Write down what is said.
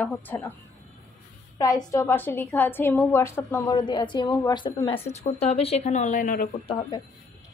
হচ্ছে না। প্রাইসটাও পাশে লেখা আছে, ইমো হোয়াটসঅ্যাপ নম্বরও দেওয়া আছে। ইমো হোয়াটসঅ্যাপে মেসেজ করতে হবে, সেখানে অনলাইন অর্ডার করতে হবে।